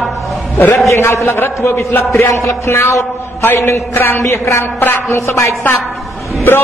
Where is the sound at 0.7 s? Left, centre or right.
Left.